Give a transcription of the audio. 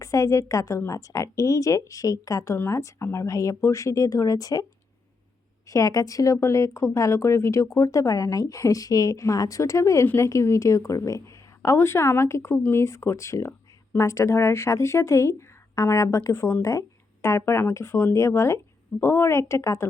সাইজের কাতল মাছ। আর এই যে সেই কাতল মাছ আমার ভাইয়া বড়শি দিয়ে ধরেছে। সে একা ছিল বলে খুব ভালো করে ভিডিও করতে পারে নাই। সে মাছ উঠাবে নাকি ভিডিও করবে, অবশ্য আমাকে খুব মিস করছিল। মাছটা ধরার সাথে সাথেই আমার আব্বাকে ফোন দেয়, তারপর আমাকে ফোন দিয়ে বলে বড় একটা কাতল।